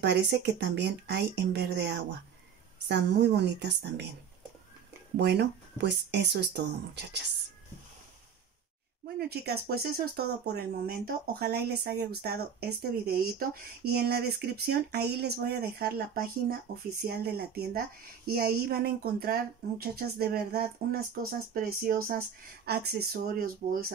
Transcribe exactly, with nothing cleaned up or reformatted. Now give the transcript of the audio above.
Parece que también hay en verde agua. Están muy bonitas también. Bueno, pues eso es todo, muchachas. Bueno, chicas, pues eso es todo por el momento. Ojalá y les haya gustado este videíto, y en la descripción ahí les voy a dejar la página oficial de la tienda y ahí van a encontrar, muchachas, de verdad, unas cosas preciosas, accesorios, bolsas.